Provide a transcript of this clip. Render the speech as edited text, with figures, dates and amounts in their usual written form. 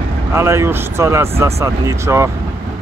Ale już coraz zasadniczo.